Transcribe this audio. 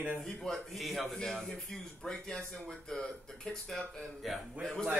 He held it down. He infused breakdancing with the kick step and Yeah. And what's